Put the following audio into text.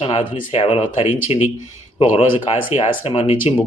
విశ్వనాథుని సేవలో తరించింది. ఒకరోజు కాశీ ఆశ్రమం నుంచి